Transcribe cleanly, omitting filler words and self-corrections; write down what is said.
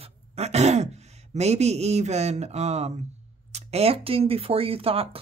Maybe even acting before you thought.